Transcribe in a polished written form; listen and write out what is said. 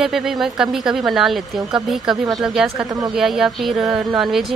पे भी मैं कभी कभी बना लेती हूँ, कभी कभी मतलब गैस ख़त्म हो गया या फिर नॉनवेज ही।